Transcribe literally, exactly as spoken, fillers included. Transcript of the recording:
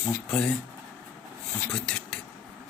முப்பது, முப்பத்தெட்டு.